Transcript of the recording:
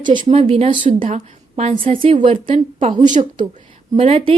चष्माविनासुद्धा माणसाचे वर्तन पाहू शकतो. मला ते.